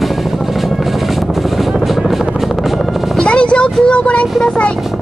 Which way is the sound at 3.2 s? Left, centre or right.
Left.